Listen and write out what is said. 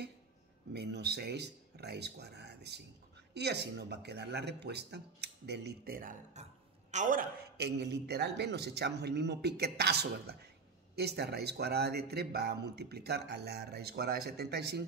Menos 6 raíz cuadrada de 5. Y así nos va a quedar la respuesta del literal A. Ahora, en el literal B nos echamos el mismo piquetazo, ¿verdad? Esta raíz cuadrada de 3 va a multiplicar a la raíz cuadrada de 75.